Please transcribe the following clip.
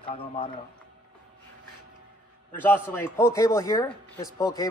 Toggle them on and off. There's also a pull cable here. This pull cable